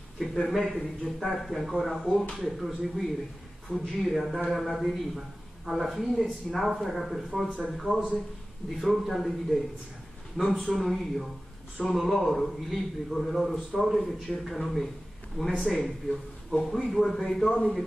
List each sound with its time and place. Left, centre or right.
0.2 s a man's voice: centre
10.3 s a man's voice: centre